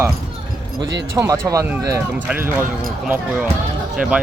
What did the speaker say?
뭐지, 처음 맞춰봤는데 너무 잘해줘가지고 고맙고요. 제가 많이.